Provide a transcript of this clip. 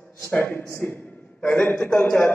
Static. See, the electrical charge.